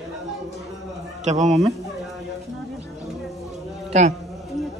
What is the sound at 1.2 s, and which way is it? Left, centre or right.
Speech, centre.